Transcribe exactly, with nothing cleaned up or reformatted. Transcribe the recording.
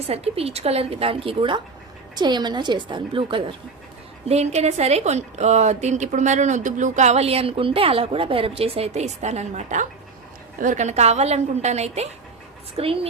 వచ్చేసరికి పీచ్ కలర్కి దానికి కూడా చేయమన్నా చేస్తాను. బ్లూ కలర్ దేనికైనా సరే కొన్ దీనికి ఇప్పుడు మెరూన్ వద్దు, బ్లూ కావాలి అనుకుంటే అలా కూడా పేరప్ చేసి అయితే ఇస్తానన్నమాట. ఎవరికైనా కావాలనుకుంటానైతే స్క్రీన్.